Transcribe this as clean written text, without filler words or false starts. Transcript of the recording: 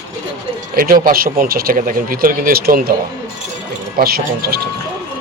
এটাও 550 টাকা। দেখেন ভিতরে কিন্তু স্টোন দেওয়া, এগুলো 550 টাকা।